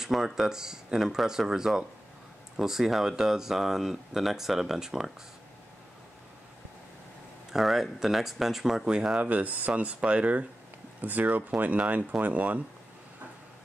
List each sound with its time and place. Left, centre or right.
0.0 s speech: centre
7.5 s speech: centre
9.2 s speech: right